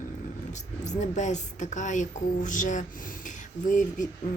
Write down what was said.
з небес, така, яку вже ви.